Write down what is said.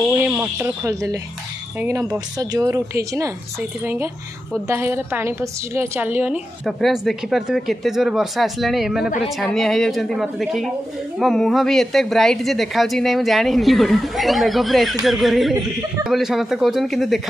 ବୋଉ ହେ ମଟର ଖୋଲିଦେଲେ, କାହିଁକିନା ବର୍ଷା ଜୋର ଉଠେଇଛି ନା, ସେଇଥିପାଇଁକା ଓଦା ହେଇଗଲେ ପାଣି ପଶିଲେ ଚାଲିବନି। ତ ଫ୍ରେଣ୍ଡସ୍, ଦେଖିପାରୁଥିବେ କେତେ ଜୋର ବର୍ଷା ଆସିଲାଣି। ଏମାନେ ପୁରା ଛାନିଆ ହେଇଯାଉଛନ୍ତି ମୋତେ ଦେଖିକି। ମୋ ମୁହଁ ବି ଏତେ ବ୍ରାଇଟ୍ ଯେ ଦେଖାଯାଉଛି କି ନାହିଁ ମୁଁ ଜାଣିନି। ମେଘ ପୁରା ଏତେ ଜୋର ଘୋରେଇ ବୋଲି ସମସ୍ତେ କହୁଛନ୍ତି, କିନ୍ତୁ ଦେଖା।